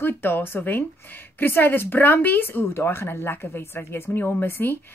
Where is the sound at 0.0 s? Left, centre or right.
Left.